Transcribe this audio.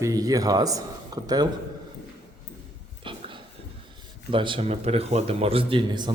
Є газ, котел. Так. Далі ми переходимо роздільний санвузол.